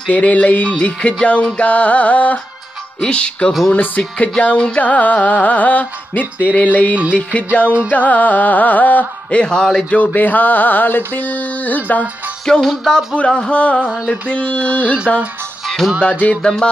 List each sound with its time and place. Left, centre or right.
0.1 s music: left
3.7 s music: left
4.6 s music: centre
4.8 s music: left
9.4 s music: centre
9.8 s music: left
12.4 s music: centre
13.1 s music: left
15.8 s music: centre